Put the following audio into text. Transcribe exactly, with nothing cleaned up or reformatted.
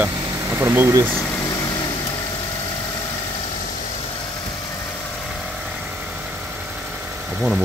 I'm gonna move this. I wanna move.